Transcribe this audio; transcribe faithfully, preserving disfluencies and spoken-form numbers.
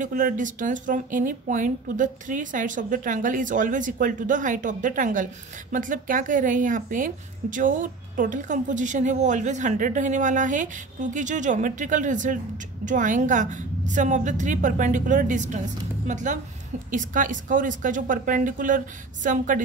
Perpendicular distance from any point to the three sides of the triangle is always equal to the height of the triangle. मतलब क्या कह रहे हैं यहाँ पे, जो टोटल कंपोजिशन है वो ऑलवेज हंड्रेड रहने वाला है, क्योंकि जो ज्योमेट्रिकल रिजल्ट जो आएगा sum of the three perpendicular distance, मतलब इसका, इसका और इसका जो परपेंडिकुलर सम का।